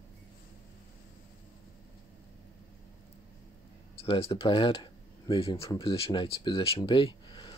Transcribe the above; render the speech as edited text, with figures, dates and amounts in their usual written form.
So there's the playhead moving from position A to position B.